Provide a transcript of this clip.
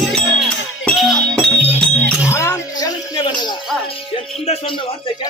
ஆனால் கேளுங்க, என் தந்தை சொன்ன வார்த்தை.